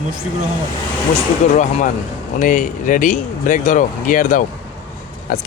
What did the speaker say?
মুশফিকুর রহমান। মুশফিকুর রহমান, উনি ready. Break ধরো, gear দাও। আজকে।